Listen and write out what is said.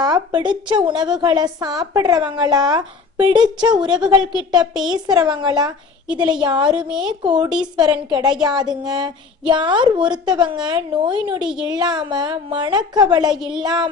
பிடிச்ச உணவுகளை சாப்பிட்றவங்களா, பிடிச்ச உறவுகள் கிட்ட பேசுறவங்களா? இதுல யாருமே கோடீஸ்வரன் கிடையாதுங்க. யார் ஒருத்தவங்க நோய் நொடி இல்லாம மனக்கவலை இல்லாம.